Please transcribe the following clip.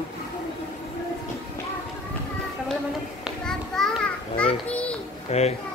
Hey.